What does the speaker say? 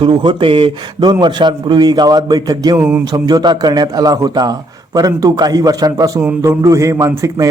सुरू होते. 2 वर्षांपूर्वी गावात बैठक घेऊन समझोता करण्यात आला होता, परंतु काही वर्षांपासून धोंडू हे मानसिक.